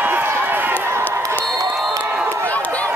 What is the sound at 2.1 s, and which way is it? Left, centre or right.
Crowd, right.